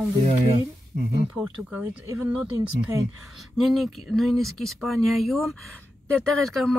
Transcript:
Been in Portugal, it's even not in Spain. Նույնիսկ Իսպանիայում դե տեղեր կան։